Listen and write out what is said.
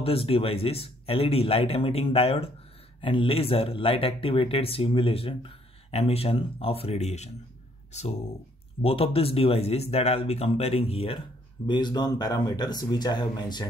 This device is LED light emitting diode and laser light activated stimulation emission of radiation. So both of these devices that I'll be comparing here based on parameters which I have mentioned.